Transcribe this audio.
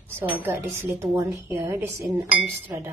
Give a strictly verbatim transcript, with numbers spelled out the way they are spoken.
So I got this little one here. This in Amsterdam.